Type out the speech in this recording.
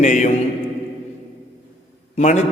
നെയും.